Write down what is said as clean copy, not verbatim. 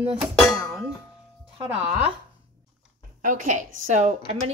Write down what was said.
This down. Ta-da. Okay, so I'm gonna